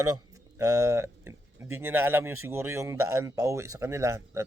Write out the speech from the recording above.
Hindi niya na alam yung siguro yung daan pauwi sa kanila. At